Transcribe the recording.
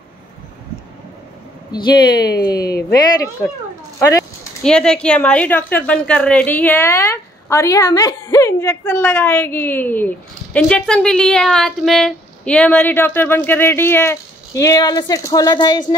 ये very good. और ये देखिए हमारी डॉक्टर बनकर रेडी है और ये हमें इंजेक्शन लगाएगी। इंजेक्शन भी लिए है हाथ में। ये हमारी डॉक्टर बनकर रेडी है। ये वाला सेट खोला था इसने।